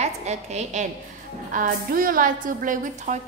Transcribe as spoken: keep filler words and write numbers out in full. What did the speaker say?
Okay, and uh, do you like to play with toy?